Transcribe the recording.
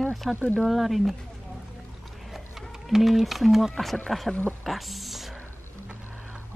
$1 ini. Ini semua kaset-kaset bekas.